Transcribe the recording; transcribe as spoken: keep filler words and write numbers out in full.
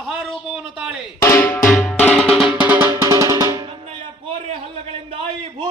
ರೂಪವನ್ನು ತಾಳಿ ನನ್ನಯ ಕೋರೆ ಹಲ್ಲುಗಳಿಂದ ಈ ಭೂ.